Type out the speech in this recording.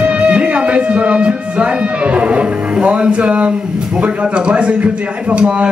Megamäßig heute Abend hier zu sein. Und wo wir gerade dabei sind, könnt ihr einfach mal.